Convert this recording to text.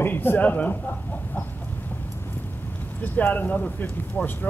87. Just add another 54 strokes.